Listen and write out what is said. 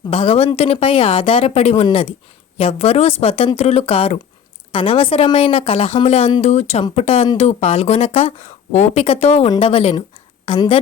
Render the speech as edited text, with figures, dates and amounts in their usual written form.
భగవంతునిపై ఆధారపడి ఉన్నది. ఎవ్వరూ స్వతంత్రులు కారు. అనవసరమైన కలహముల అందు చంపుట అందు పాల్గొనక ఓపికతో ఉండవలెను. అందరి.